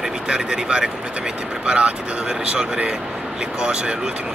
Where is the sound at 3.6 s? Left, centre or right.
Right.